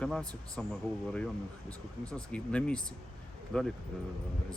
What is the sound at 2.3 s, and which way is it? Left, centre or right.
Speech, centre.